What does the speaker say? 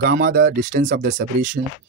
Gamma the distance of the separation.